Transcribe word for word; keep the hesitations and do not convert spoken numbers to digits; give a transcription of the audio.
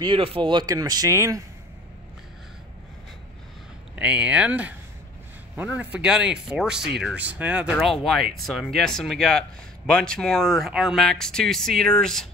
Beautiful looking machine. And wondering if we got any four-seaters. Yeah, they're all white, so I'm guessing we got a bunch more R MAX two-seaters.